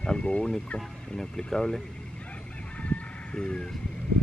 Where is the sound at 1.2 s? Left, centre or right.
Centre.